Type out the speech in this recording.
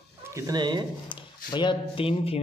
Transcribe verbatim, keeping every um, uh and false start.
कितने हैं ये? भैया तीन फीमेल।